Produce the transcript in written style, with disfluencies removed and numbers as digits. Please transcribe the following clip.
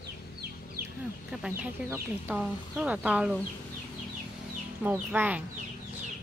Các bạn thấy cái gốc này to, rất là to luôn, màu vàng.